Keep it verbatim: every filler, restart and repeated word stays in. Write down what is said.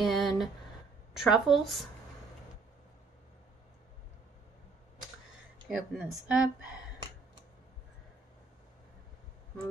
In Truffles. Open this up.